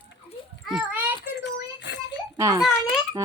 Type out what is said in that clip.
ഏറ്റവും ദൂരത്തുള്ളത്. ആ. അതാണ്.